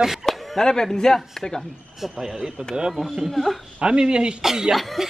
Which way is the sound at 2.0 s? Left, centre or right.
Centre.